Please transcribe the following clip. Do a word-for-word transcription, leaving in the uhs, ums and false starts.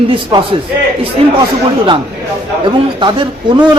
In this process it's impossible to run এবং তাদের কোনো।